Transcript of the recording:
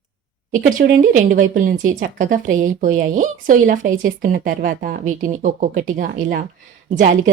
ఇక్కడ చూడండి, రెండు వైపుల నుంచి చక్కగా ఫ్రై అయిపోయాయి. సో ఇలా ఫ్రై చేసుకున్న తర్వాత వీటిని ఒక్కొక్కటిగా ఇలా జాలిగా